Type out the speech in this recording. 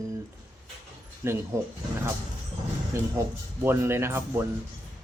16นะครับ16บนเลยนะครับ บน